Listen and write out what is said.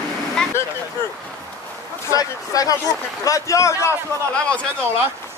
Second group. Second group，来第二架车呢，来往前走，来。